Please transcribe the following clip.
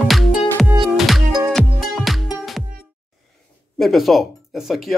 Bem, pessoal, essa aqui é